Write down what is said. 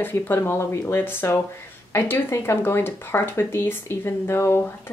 If you put them all over your lid. So I do think I'm going to part with these, even though